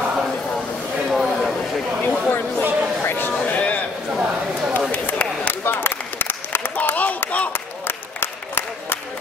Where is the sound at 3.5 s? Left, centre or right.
Left.